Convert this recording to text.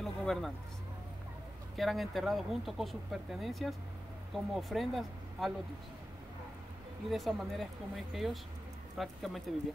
Los gobernantes, que eran enterrados junto con sus pertenencias como ofrendas a los dioses. Y de esa manera es como es que ellos prácticamente vivían.